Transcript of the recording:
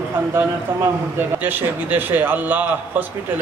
খানদানের তামাম মুর্দেগান দেশে বিদেশে আল্লাহ হসপিটালে।